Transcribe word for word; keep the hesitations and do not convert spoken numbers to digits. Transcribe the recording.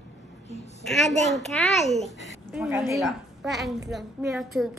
Är den kall? Smaka en till då. Vad enkelt. Men jag tog.